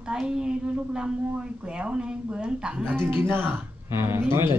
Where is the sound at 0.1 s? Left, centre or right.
Centre.